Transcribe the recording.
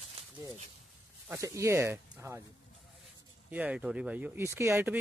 ये है जी। अच्छा ये है। हाँ जी। ये हाइट हो रही भाई, इसकी हाइट भी।